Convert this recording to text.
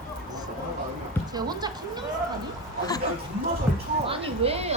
쟤 혼자 킹덤스타니? 아니, 존나 잘 쳐. 아니 왜?